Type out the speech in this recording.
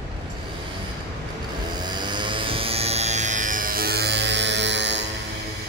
(no speech)